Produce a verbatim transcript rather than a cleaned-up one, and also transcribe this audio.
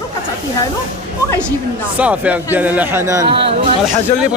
كتعطيها له وغيجيب لنا. صافي ديال لا حنان، الحاجة اللي.